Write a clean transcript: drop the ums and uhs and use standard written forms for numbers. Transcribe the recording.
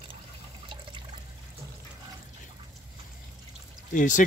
Et c'est